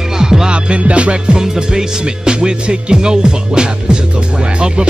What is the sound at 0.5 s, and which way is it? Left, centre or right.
Music, right.